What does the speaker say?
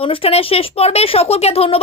অনুষ্ঠানের শেষ পর্বে সকলকে ধন্যবাদ।